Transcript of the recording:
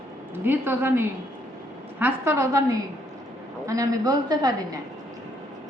গীতও জানি, হাসতারও জানি, মানে আমি বলতে পারি না।